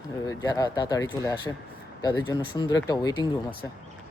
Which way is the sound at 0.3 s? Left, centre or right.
Centre.